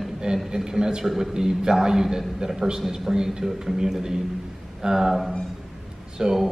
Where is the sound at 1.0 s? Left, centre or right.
Centre.